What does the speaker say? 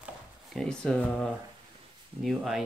Okay, it's a new